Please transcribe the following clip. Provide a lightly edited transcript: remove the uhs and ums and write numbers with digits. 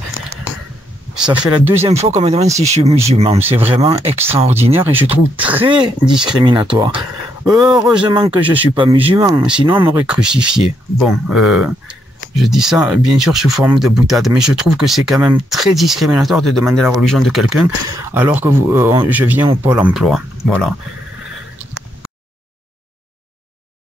Ça fait la deuxième fois qu'on me demande si je suis musulman. C'est vraiment extraordinaire et je trouve très discriminatoire. Heureusement que je suis pas musulman, sinon on m'aurait crucifié. Bon, je dis ça bien sûr sous forme de boutade, mais je trouve que c'est quand même très discriminatoire de demander la religion de quelqu'un alors que je viens au Pôle emploi. Voilà.